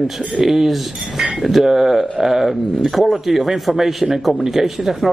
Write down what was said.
Is the quality of information and communication technology.